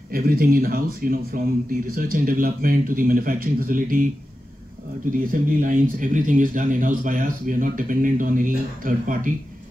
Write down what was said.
Everything in-house, from the research and development to the manufacturing facility, to the assembly lines, everything is done in-house by us. We are not dependent on any third party.